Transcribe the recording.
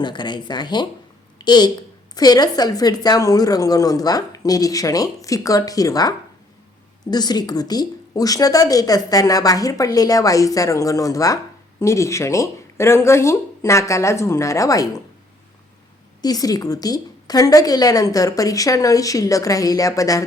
करायचं आहे. 1. फेरस सल्फेटचा मूळ रंग नोंदवा. निरीक्षणे: फिकट हिरवा. दुसरी कृती, उष्णता देत असताना बाहेर पडलेल्या वायूचा रंग नोंदवा. निरीक्षणे: रंगहीन, नाकाला झोंबणारा वायू. तिसरी कृती, थंड केल्यानंतर परीक्षा नळीत शिल्लक राहिलेल्या पदार्थ.